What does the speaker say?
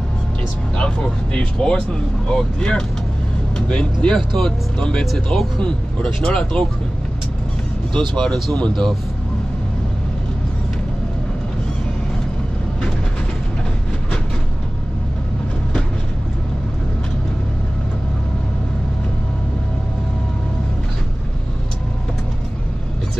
Es einfach die Straßen braucht Licht. Und wenn es Licht hat, dann wird sie trocken oder schneller trocken. Und das war der Summendorf. Jetzt